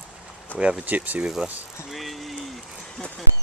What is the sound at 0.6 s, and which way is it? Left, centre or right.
Speech, right.